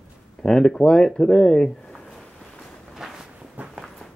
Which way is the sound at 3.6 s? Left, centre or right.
Right.